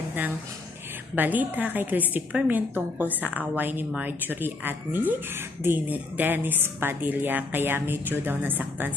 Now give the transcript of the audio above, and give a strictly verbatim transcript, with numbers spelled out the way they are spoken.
Ng balita kay Cristy Fermin tungkol sa away ni Marjorie at ni Dennis Padilla. Kaya medyo daw nasaktan.